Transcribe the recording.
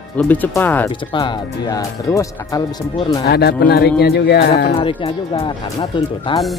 Lebih cepat. Lebih cepat, ya. Terus akar lebih sempurna. Ada penariknya juga. Ada penariknya juga karena tuntutan.